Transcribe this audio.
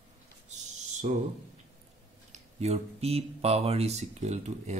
So your P power is equal to